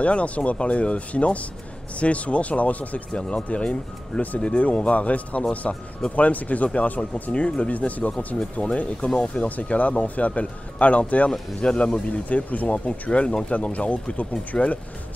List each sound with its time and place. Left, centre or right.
0.0 s speech: left
3.2 s speech: left
7.3 s speech: left
7.7 s speech: left
8.5 s speech: left
11.7 s speech: left
12.3 s speech: left
13.2 s speech: left